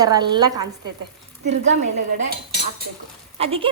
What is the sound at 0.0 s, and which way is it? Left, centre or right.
Speech, centre.